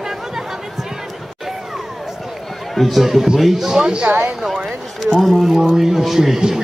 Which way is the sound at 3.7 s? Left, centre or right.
Right.